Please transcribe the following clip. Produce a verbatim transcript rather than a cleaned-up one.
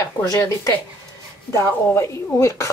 Ako želite da ovaj, uvek.